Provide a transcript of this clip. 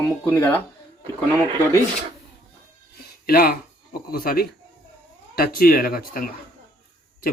ముక్కు ఉంది కదా, ఈ కొన ముక్కుతోటి ఇలా ఒక్కొక్కసారి టచ్ చేయాలి ఖచ్చితంగా.